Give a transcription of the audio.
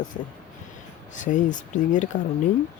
আছে, সেই স্প্রিংয়ের কারণেই।